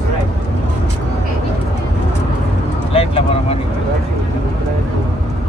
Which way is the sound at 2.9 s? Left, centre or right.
Centre.